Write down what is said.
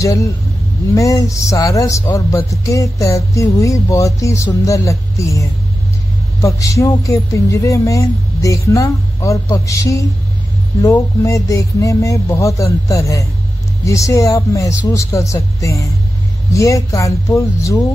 जल में सारस और बतखें तैरती हुई बहुत ही सुंदर लगती हैं। पक्षियों के पिंजरे में देखना और पक्षी लोक में देखने में बहुत अंतर है, जिसे आप महसूस कर सकते हैं। यह कानपुर जू।